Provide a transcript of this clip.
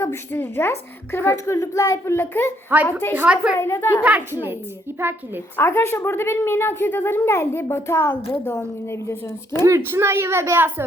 Kapıştıracağız. Kırbaç kuyruklu Hyperlock'ı ateş kafayla da hiper kilit. Hiper kilit. Arkadaşlar, burada benim yeni aküdalarım geldi. Batu aldı doğum gününde biliyorsunuz ki. Hırçın ayı ve beyaz.